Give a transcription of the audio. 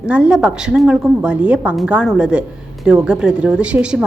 നല്ല ഭക്ഷണങ്ങൾക്കും വലിയ പങ്കാണുള്ളത്. രോഗപ്രതിരോധ ശേഷി.